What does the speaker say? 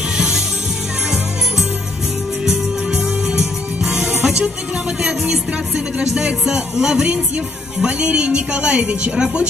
Почетной грамотой администрации награждается Лаврентьев Валерий Николаевич, рабочий.